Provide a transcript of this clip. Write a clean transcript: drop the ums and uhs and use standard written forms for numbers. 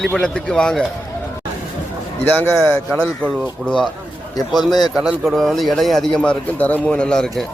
பள்ளத்துக்கு வாங்க. இதாங்க கடல் கொடுவா. எப்போதுமே கடல் கொடுவா வந்து எடையும் அதிகமாக இருக்கும், தரமும் நல்லா இருக்கும்.